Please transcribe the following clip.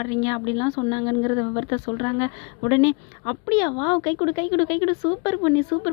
பாடுறீங்க அப்படின்லாம் சொன்னாங்கங்கிறத விவரத்தை சொல்கிறாங்க. உடனே அப்படியா, வா, கை கொடு கை கொடு கை கொடு, சூப்பர் பொண்ணு சூப்பர்.